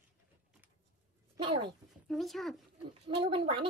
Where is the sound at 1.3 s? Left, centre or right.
Centre.